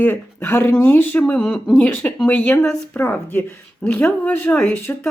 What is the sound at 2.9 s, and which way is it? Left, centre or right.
Speech, left.